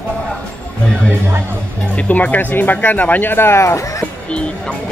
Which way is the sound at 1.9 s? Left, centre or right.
Left.